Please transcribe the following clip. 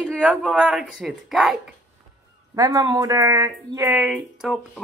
Jullie ook wel waar ik zit. Kijk. Bij mijn moeder. Jee, top.